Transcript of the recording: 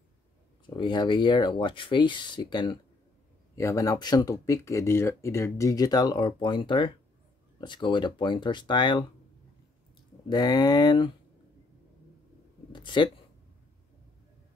So we have here a watch face. You have an option to pick either digital or pointer. Let's go with the pointer style. Then that's it.